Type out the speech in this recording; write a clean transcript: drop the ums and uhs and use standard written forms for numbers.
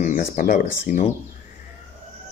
Las palabras, sino.